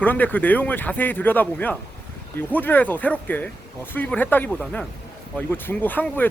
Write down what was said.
그런데 그 내용을 자세히 들여다보면 이 호주에서 새롭게 수입을 했다기보다는 이거 중국 항구에